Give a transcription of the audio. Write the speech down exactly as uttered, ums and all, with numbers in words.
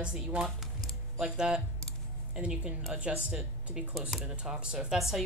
That you want, like that, and then you can adjust it to be closer to the top. So if that's how you